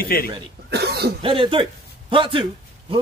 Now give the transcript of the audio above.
Ready. And in 3, 2.